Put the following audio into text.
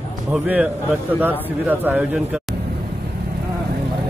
भव्य रक्तदान शिबिराचं आयोजन.